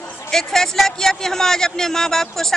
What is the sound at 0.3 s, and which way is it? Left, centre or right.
A man's voice, centre.